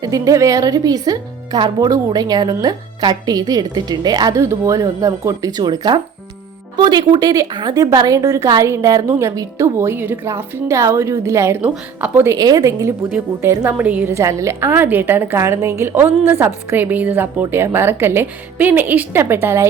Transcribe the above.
ഇതിന്റെ വേറൊരു piece cardboard കൂടെ ഞാനൊന്ന് കട്ട് ചെയ്ത് എടുത്തിട്ടുണ്ട്. അതും ഇതുപോലെ ഒന്ന് നമുക്ക് ഒട്ടിച്ചു കൊടുക്കാം. അപ്പോൾ ഇതേ കൂട്ടുകാർ, ആദ്യം പറയേണ്ട ഒരു കാര്യം ഉണ്ടായിരുന്നു, ഞാൻ വിട്ടുപോയി. ഒരു ക്രാഫ്റ്റിന്റെ ആ ഒരു ഇതിലായിരുന്നു. അപ്പോൾ ഇത് ഏതെങ്കിലും പുതിയ കൂട്ടുകാർ നമ്മുടെ ഈ ഒരു ചാനൽ ആദ്യമായിട്ടാണ് കാണുന്നതെങ്കിൽ ഒന്ന് സബ്സ്ക്രൈബ് ചെയ്ത് സപ്പോർട്ട് ചെയ്യാൻ മറക്കല്ലേ. പിന്നെ ഇഷ്ടപ്പെട്ടാൽ